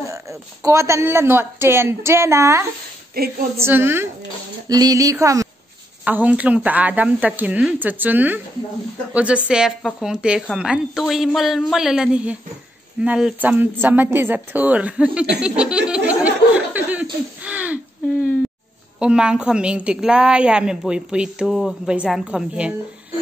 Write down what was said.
Coat an la nawt ṭen ṭen a. Chun Lily khom a hung tlung ta a dam takin, chu chun U Joseph Pakhungte khom an tui mawl mawl el a ni hi. Nal cham cham a ti za thur. U Mang khom iengtik laia mi buoipuitu vawizan khom hi.